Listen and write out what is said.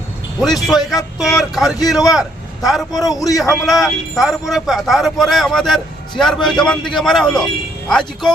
1971 Kargil war, তারপরে উরি হামলা, তারপরে আমাদের সিআরপিএফ জওয়ান দিকে মারা হলো। আজকেও।